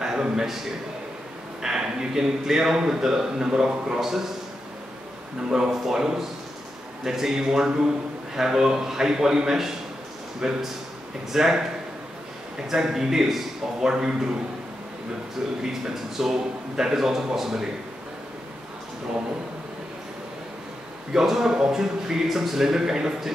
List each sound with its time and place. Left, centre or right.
0.0 s a sound: centre
1.6 s a man's voice: centre
5.5 s a man's voice: centre
12.6 s a man's voice: centre
15.6 s a man's voice: centre
21.1 s a man's voice: centre